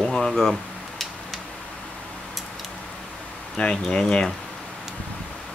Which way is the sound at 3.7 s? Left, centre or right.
Centre.